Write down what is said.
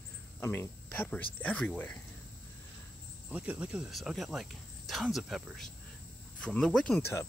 I mean, peppers everywhere. Look at this. I got like tons of peppers from the wicking tub.